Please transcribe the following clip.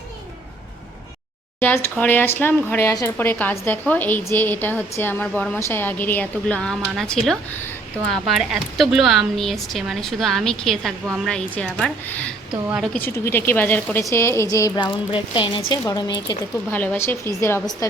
Just ঘরে আসলাম, ঘরে আসার পরে কাজ দেখো, এই যে এটা হচ্ছে আমার বরমশাই আগেরই এতগুলো আম আনা ছিল, তো আবার এতগুলো আম নিয়ে এসছে, মানে শুধু আমি খেয়ে থাকবো আমরা। এই যে আবার তো আরও কিছু টুকিটাকি বাজার করেছে, এই যে এই ব্রাউন ব্রেডটা এনেছে, বড় মেয়ে খেতে খুব ভালোবাসে। ফ্রিজের অবস্থা।